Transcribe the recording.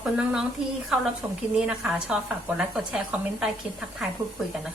คุณน้องๆที่เข้ารับชมคลิปนี้นะคะ ชอบฝากกดไลค์กดแชร์คอมเมนต์ใต้คลิปทักทายพูดคุยกันนะคะ